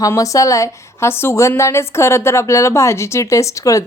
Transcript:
हा मसाला आहे, हा सुगंधानेच खरं तर आपल्याला भाजीची टेस्ट कळते.